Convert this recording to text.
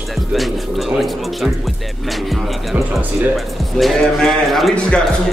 I'm trying to see that. Yeah, man. We just got two.